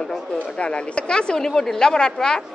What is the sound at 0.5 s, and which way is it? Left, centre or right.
A woman's voice, left.